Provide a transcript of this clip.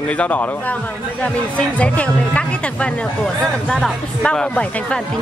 Người Dao đỏ đúng không? Vâng, bây giờ mình xin giới thiệu về các cái thành phần của sản phẩm dao đỏ, bao gồm 7 thành phần.